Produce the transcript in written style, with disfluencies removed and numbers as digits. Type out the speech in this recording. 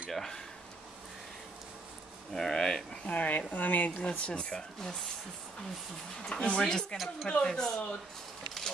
We go. All right. All right. Let's just, Okay. This is, and we're just gonna put this.